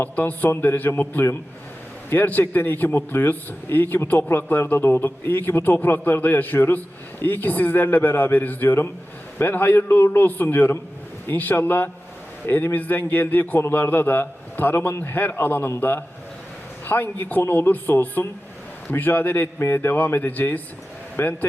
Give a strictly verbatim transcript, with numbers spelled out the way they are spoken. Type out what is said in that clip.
Olmaktan son derece mutluyum. Gerçekten iyi ki mutluyuz. İyi ki bu topraklarda doğduk. İyi ki bu topraklarda yaşıyoruz. İyi ki sizlerle beraberiz diyorum. Ben hayırlı uğurlu olsun diyorum. İnşallah elimizden geldiği konularda da tarımın her alanında hangi konu olursa olsun mücadele etmeye devam edeceğiz. Ben